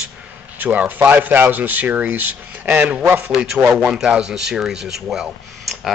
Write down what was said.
to our 5000 series, and roughly to our 1000 series as well.